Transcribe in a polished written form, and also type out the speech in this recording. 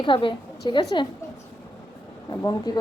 খাবে, ঠিক আছে? বোন কি?